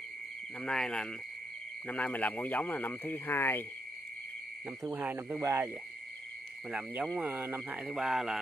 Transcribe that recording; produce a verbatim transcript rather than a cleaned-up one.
Năm nay là năm nay mình làm con giống là năm thứ hai, năm thứ hai, năm thứ ba vậy. Mình làm giống năm hai thứ ba là.